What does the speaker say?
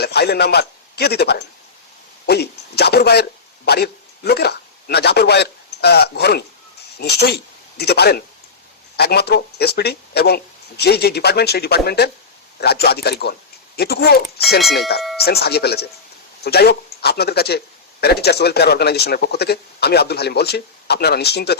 ফাইলের নাম্বার কে দিতে পারেন? ওই জাফর ভাইয়ের বাড়ির লোকেরা না জাফর ভাইয়ের ঘরণী? নিশ্চয়ই দিতে পারেন একমাত্র এসপিডি এবং যেই যে ডিপার্টমেন্ট সেই ডিপার্টমেন্টের রাজ্য আধিকারিকগণ। এটুকুও সেন্স নেই তার, সেন্স হারিয়ে ফেলেছে। তো যাই হোক, আপনাদের কাছে para teachers welfare অর্গানাইজেশনের পক্ষ থেকে আমি আব্দুল হালিম বলছি, আপনারা নিশ্চিন্ত।